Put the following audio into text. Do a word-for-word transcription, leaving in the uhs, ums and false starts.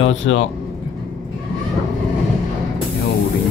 要吃哦，幺五零。